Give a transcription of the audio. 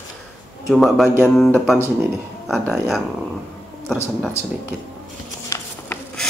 Cuma bagian depan sini nih ada yang tersendat sedikit.